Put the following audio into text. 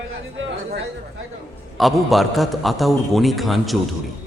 Abu Barkat Ataur Gani Khan Chowdhury.